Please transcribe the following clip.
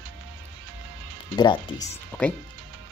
Gratis, ¿ok?